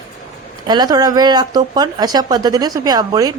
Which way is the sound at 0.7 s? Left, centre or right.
Centre.